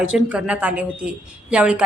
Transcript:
आयोजन करण्यात आले होते. यावेळी.